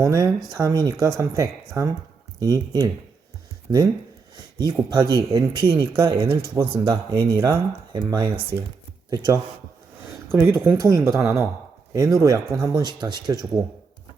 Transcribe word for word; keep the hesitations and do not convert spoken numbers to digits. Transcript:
는 삼이니까 삼 팩 삼, 이, 일는 이 곱하기 엔피니까 n을 두 번 쓴다. n이랑 엔 마이너스 일. 됐죠? 그럼 여기도 공통인 거 다 나눠. n으로 약분 한 번씩 다 시켜주고.